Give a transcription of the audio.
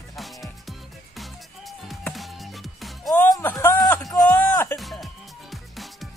จะทำไง Oh my God.